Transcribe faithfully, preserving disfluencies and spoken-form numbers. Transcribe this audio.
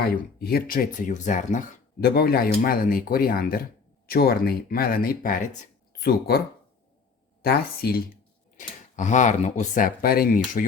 Гірчицею в зернах, додаю мелений коріандр, чорний мелений перець, цукор та сіль. Гарно усе перемішую.